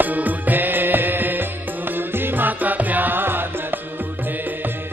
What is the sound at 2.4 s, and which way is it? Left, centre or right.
Music, right.